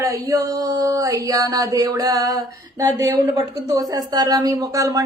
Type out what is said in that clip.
అయ్యో అయ్యా నా దేవుడా, నా దేవుణ్ణి పట్టుకుని తోసేస్తారా మీ ముఖాలు.